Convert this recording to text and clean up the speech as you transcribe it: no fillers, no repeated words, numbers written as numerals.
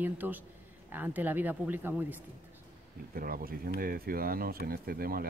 Ante la vida pública muy distintas. Pero la posición de Ciudadanos en este tema le